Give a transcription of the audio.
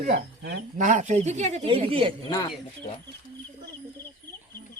না, সেই ঠিক আছে, ঠিক আছে। না।